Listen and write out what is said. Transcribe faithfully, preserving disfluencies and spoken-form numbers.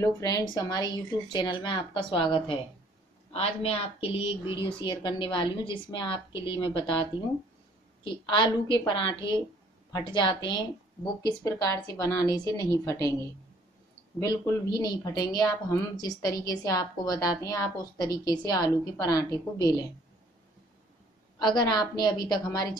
Hello friends, हमारे YouTube channel में आपका स्वागत है। आज मैं आपके लिए एक वीडियो शेयर करने वाली हूँ जिसमें आपके लिए मैं बताती हूँ कि आलू के पराठे फट जाते हैं, वो किस प्रकार से बनाने से नहीं फटेंगे, बिल्कुल भी नहीं फटेंगे। आप हम जिस तरीके से आपको बताते हैं आप उस तरीके से आलू के पराठे को बेलें। अगर आपने अभी तक हमारे